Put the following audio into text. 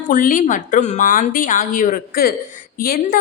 புள்ளி மற்றும் மாந்தி ஆகியோருக்கு எந்த